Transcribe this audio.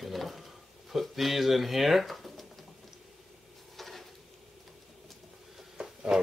Gonna put these in here. All